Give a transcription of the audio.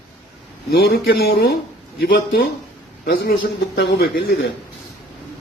100ಕ್ಕೆ 100 ಇವತ್ತು resolution book ತಗೋಬೇಕು. ಎಲ್ಲಿದೆ?